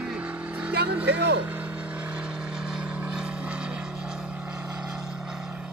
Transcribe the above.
직장은 돼요.